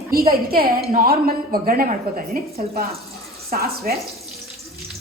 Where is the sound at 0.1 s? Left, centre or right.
Right.